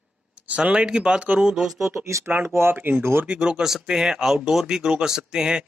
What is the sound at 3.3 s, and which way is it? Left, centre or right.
Speech, right.